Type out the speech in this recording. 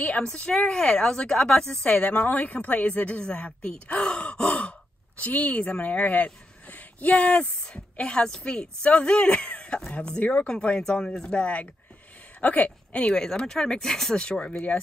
I'm such an airhead. I was like about to say that my only complaint is that it doesn't have feet. Oh, jeez, I'm an airhead. Yes, it has feet. So then I have zero complaints on this bag. Okay, anyways, I'm gonna try to make this a short video.